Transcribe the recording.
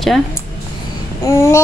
Cia?